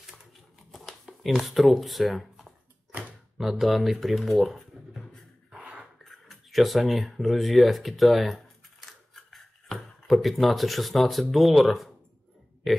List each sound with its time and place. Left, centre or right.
0.7 s shuffling cards: centre
2.9 s a sound: right
3.3 s speech: centre
4.3 s a sound: centre
5.6 s dog: right
6.0 s speech: centre
8.8 s shuffling cards: centre
10.4 s speech: centre